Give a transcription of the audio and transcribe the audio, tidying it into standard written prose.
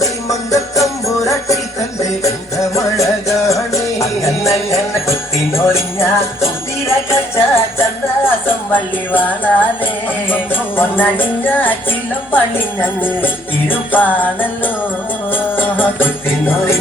മങ്കത്തമ്പുരാട്ടി തന്റെ മുഖമഴകാണേ. അങ്ങനെ കുത്തിനൊറിഞ്ഞ കുതിര കച്ച ചന്ദ്രഹാസം വള്ളി വാളാലേ പൊന്നണിഞ്ഞ ചിലം പണിഞ്ഞങ്ങ് ഇരുപ്പാണല്ലോ. കുത്തിനൊറിഞ്ഞ.